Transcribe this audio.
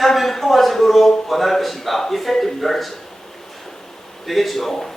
하면 효과적으로 권할 것인가? Effective nurture. 되겠죠?